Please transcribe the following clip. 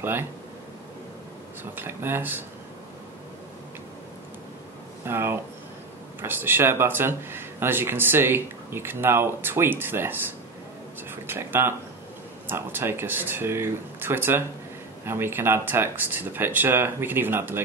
Play. So I'll click this. Now press the share button, and as you can see, you can now tweet this. So if we click that, that will take us to Twitter, and we can add text to the picture. We can even add the